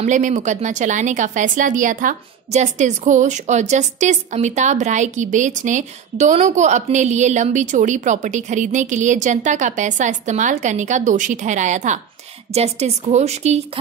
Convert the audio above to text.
मामले में मुकदमा चलाने का फैसला दिया था। जस्टिस घोष और जस्टिस अमिताभ राय की बेंच ने दोनों को अपने लिए लंबी चौड़ी प्रॉपर्टी खरीदने के लिए जनता का पैसा इस्तेमाल करने का दोषी ठहराया था। जस्टिस घोष की।